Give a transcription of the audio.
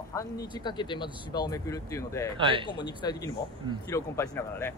半日かけてまず芝をめくるっていうので、結構もう肉体的にも疲労困憊しながらね。